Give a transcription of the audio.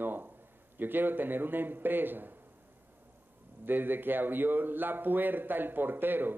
No, yo quiero tener una empresa desde que abrió la puerta el portero.